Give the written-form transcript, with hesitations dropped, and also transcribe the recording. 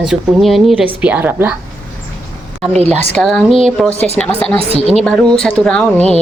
Zu punya ni resipi Arab lah. Alhamdulillah, sekarang ni proses nak masak nasi. Ini baru satu round ni.